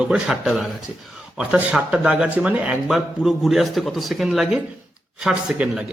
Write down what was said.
করে 60টা দাগ আছে। অর্থাৎ 60টা দাগ আছে মানে একবার পুরো ঘুরে আসতে কত সেকেন্ড লাগে? 60 সেকেন্ড লাগে।